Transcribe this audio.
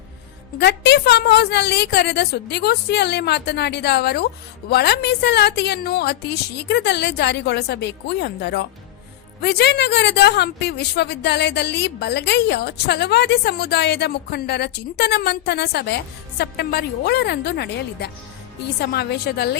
ಗಟ್ಟಿ ಫಾರ್ಮ್ ಹೌಸ್ನಲ್ಲಿ ಕರೆದ ಸುದ್ದಿಗೋಷ್ಠಿಯಲ್ಲಿ ಮಾತನಾಡಿದ ಅವರು, ಒಳ ಮೀಸಲಾತಿಯನ್ನು ಅತಿ ಶೀಘ್ರದಲ್ಲೇ ಜಾರಿಗೊಳಿಸಬೇಕು ಎಂದರು. ವಿಜಯನಗರದ ಹಂಪಿ ವಿಶ್ವವಿದ್ಯಾಲಯದಲ್ಲಿ ಬಲಗೈಯ ಛಲವಾದಿ ಸಮುದಾಯದ ಮುಖಂಡರ ಚಿಂತನ ಮಂಥನ ಸಭೆ ಸೆಪ್ಟೆಂಬರ್ 7ರಂದು ನಡೆಯಲಿದೆ. ಈ ಸಮಾವೇಶದಲ್ಲಿ.